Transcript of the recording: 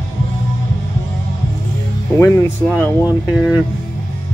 Winning slot 1 here.